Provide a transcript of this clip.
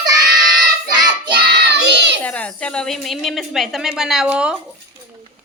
સરસ. ચલો, હવે એમએમએસ ભાઈ, તમે બનાવો.